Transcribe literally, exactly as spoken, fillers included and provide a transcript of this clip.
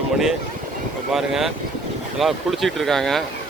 மணி. இப்போ பாருங்கள், எல்லாம் குளிச்சிட்டு இருக்காங்க.